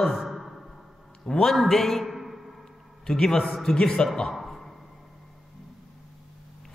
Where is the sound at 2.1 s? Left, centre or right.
Centre.